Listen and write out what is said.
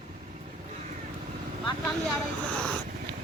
বাটালি 250 টাকা।